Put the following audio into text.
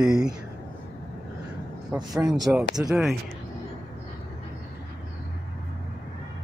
Our friends out today.